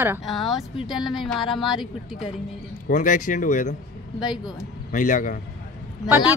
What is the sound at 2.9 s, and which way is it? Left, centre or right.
Speech, left.